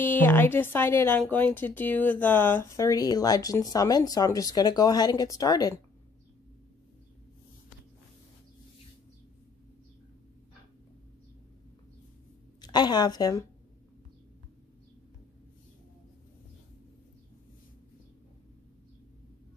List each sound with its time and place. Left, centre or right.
0.0 s speech: centre
12.6 s speech: centre